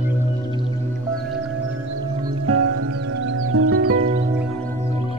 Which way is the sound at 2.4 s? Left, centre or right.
Right.